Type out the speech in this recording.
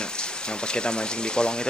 Yang pas kita mancing di kolong itu.